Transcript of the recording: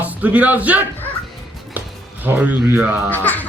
Bastı birazcık. Hayır ya.